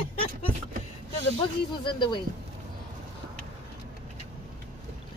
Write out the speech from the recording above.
Because the boogies was in the way.